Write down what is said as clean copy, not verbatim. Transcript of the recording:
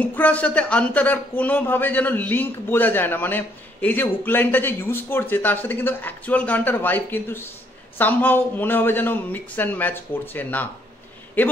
মুখরার সাথে আন্তরার কোনোভাবে যেন লিঙ্ক বোঝা যায় না, মানে এই যে হুক লাইনটা যে ইউজ করছে তার সাথে কিন্তু অ্যাকচুয়াল গানটার ভাইব কিন্তু সামহাও মনে হবে যেন mix and match করছে না।